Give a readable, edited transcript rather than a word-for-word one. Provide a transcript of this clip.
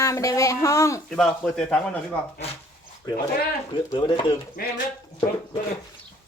ไม่ได้แวะห้อง พี่บ่าวเปิดเตะถังมาหน่อยพี่บ่าว เผื่อว่าได้เติม แม่เม็ดเปิดเลย